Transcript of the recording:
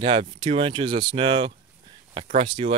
Have 2 inches of snow, a crusty layer.